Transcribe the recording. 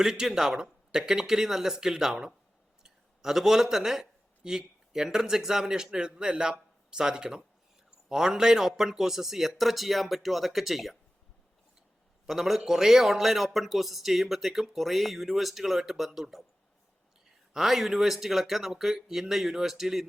Ability ഉണ്ടാവണം, technically നല്ല skilled ആവണം. അതുപോലെ തന്നെ ഈ എൻട്രൻസ് എക്സാമിനേഷൻ എഴുതുന്ന എല്ലാം സാധിക്കണം. Online open courses എത്ര ചെയ്യാൻ പറ്റുമോ അതൊക്കെ ചെയ്യാം. അപ്പം നമ്മൾ കുറേ online open courses ചെയ്യുമ്പോഴത്തേക്കും കുറേ യൂണിവേഴ്സിറ്റികളുമായിട്ട് ബന്ധമുണ്ടാവും. ആ യൂണിവേഴ്സിറ്റികളൊക്കെ നമുക്ക് ഇന്ന യൂണിവേഴ്സിറ്റിയിൽ.